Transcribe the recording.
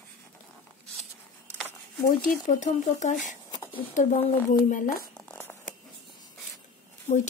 বইটির প্রথম প্রকাশ উত্তরবঙ্গ বইমেলা। বইটি।